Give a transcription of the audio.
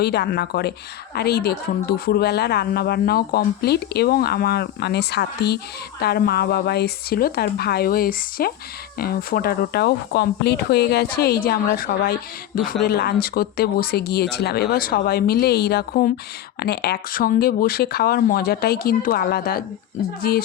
রান্না করে। আর এই দেখুন দুপুরবেলা রান্নাবান্নাও কমপ্লিট, এবং আমার মানে সাথী তার মা বাবা এসছিলো, তার ভাইও এসছে, ফোঁটা টোটাও কমপ্লিট হয়ে গেছে। এই যে আমরা সবাই দুপুরে লাঞ্চ করতে বসে গিয়েছিলাম। এবার সবাই মিলে এইরকম মানে একসঙ্গে বসে খাওয়ার মজাটাই কিন্তু আলাদা। যে।